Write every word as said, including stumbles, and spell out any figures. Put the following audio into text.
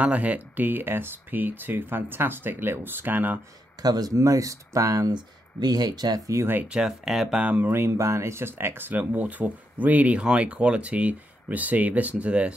Malahit D S P two, fantastic little scanner, covers most bands, V H F, U H F, airband, marine band. It's just excellent, waterfall, really high quality receive. Listen to this.